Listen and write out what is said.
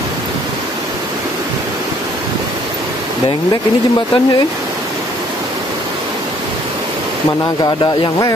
Dengdek ini jembatannya. Mana nggak ada yang lewat.